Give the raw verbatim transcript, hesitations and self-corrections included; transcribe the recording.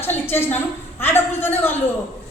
లక్షలు ఇచ్చేసినాను. ఆ డబ్బులతోనే వాళ్ళు.